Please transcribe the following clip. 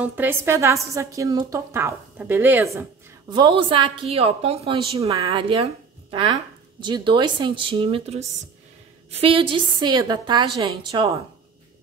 São três pedaços aqui no total, tá beleza? Vou usar aqui, ó, pompons de malha, tá? De 2 centímetros. Fio de seda, tá, gente? Ó.